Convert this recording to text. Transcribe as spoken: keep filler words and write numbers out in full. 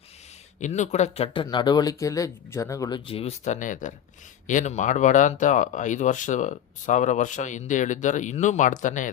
ಇನ್ನೂ ಕೂಡ ಕೆಟ್ಟ ನಡವಳಿಕೆಯಲ್ಲೇ ಜನಗಳು ಜೀವಿಸ್ತಾನೇ ಇದ್ದಾರೆ. ಏನು ಮಾಡಬೇಡ ಅಂತ ಐದು ವರ್ಷ ಸಾವಿರ ವರ್ಷ ಹಿಂದೆ ಹೇಳಿದ್ದಾರೆ, ಇನ್ನೂ ಮಾಡ್ತಾನೇ.